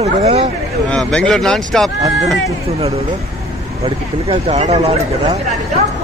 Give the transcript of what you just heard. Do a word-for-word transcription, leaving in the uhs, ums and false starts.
కదా. Bengaluru non stop. అందరినీ చూస్తున్నాడు వాడు. వాడికి పిల్లకాయలతో ఆడాలా అని కదా.